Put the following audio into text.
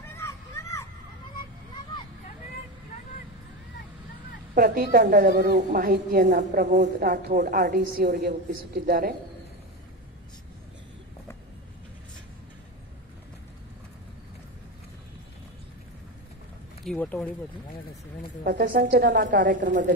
ಪ್ರತಿ ತಂಡದವರು ಮಾಹಿತಿಯನ್ನು ಪ್ರಮೋದ್ ರಾಠೋಡ್ RDC ಅವರಿಗೆ ಒಪ್ಪಿಸುತ್ತಿದ್ದಾರೆ. ಈ ಒಟ್ಟ ಹೊಡಿಬೇಡ್ರಿ. ಪಥಸಂಚಲನ ಕಾರ್ಯಕ್ರಮದಲ್ಲಿ.